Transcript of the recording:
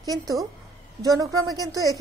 কিন্তু জনুক্রমে কিন্তু।